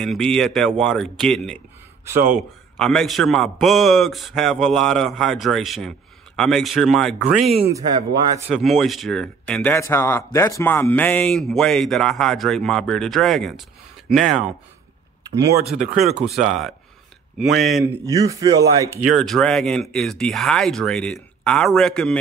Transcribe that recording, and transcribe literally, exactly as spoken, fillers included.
And be at that water getting it. So I make sure my bugs have a lot of hydration. I make sure my greens have lots of moisture, and that's how I, that's my main way that I hydrate my bearded dragons. Now, more to the critical side, when you feel like your dragon is dehydrated, I recommend